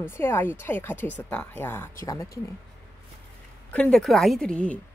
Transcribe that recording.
세 아이 차에 갇혀 있었다. 야, 기가 막히네. 그런데 그 아이들이